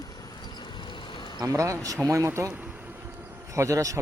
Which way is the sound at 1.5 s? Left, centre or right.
Right.